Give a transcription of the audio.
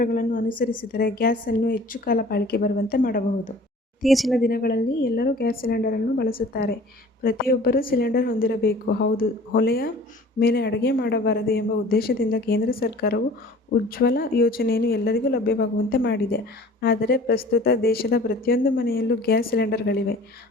ಗಳನ್ನು ಅನುಸರಿಸಿದರೆ ಗ್ಯಾಸನ್ನು ಹೆಚ್ಚು ಕಾಲ ಬಾಳಿಕೆ ಬರುವಂತೆ ಮಾಡಬಹುದು. ಇತ್ತೀಚಿನ ದಿನಗಳಲ್ಲಿ ಎಲ್ಲರೂ ಗ್ಯಾಸ್ ಸಿಲಿಂಡರನ್ನು ಬಳಸುತ್ತಾರೆ. ಪ್ರತಿಯೊಬ್ಬರೂ ಸಿಲಿಂಡರ್ ಹೊಂದಿರಬೇಕು. ಹೌದು, ಒಲೆಯ ಮೇಲೆ ಅಡುಗೆ ಮಾಡಬಾರದು ಎಂಬ ಉದ್ದೇಶದಿಂದ ಕೇಂದ್ರ ಸರ್ಕಾರವು ಉಜ್ವಲ ಯೋಜನೆಯನ್ನು ಎಲ್ಲರಿಗೂ ಲಭ್ಯವಾಗುವಂತೆ ಮಾಡಿದೆ. ಆದರೆ ಪ್ರಸ್ತುತ ದೇಶದ ಪ್ರತಿಯೊಂದು ಮನೆಯಲ್ಲೂ ಗ್ಯಾಸ್ ಸಿಲಿಂಡರ್ಗಳಿವೆ.